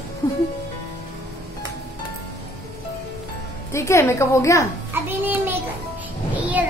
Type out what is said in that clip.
ठीक है, मेकअप हो गया? अभी नहीं मेकअप ये।